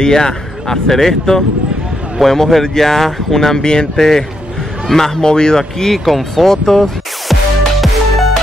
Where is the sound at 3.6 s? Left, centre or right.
Left.